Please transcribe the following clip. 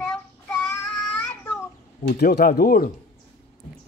O teu tá duro?